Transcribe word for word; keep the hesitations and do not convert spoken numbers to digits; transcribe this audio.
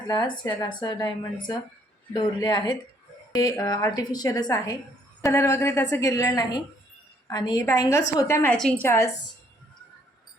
याला असं डायमंडचं डोरले आहेत. हे आर्टिफिशियलच आहे, कलर वगैरे त्याचं गेलेलं नाही. आणि बँगल्स होत्या मॅचिंगच्या आज.